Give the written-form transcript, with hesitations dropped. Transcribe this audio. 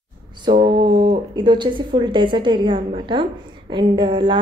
So ఇది వచ్చేసి full dessert area అనమాట. అండ్.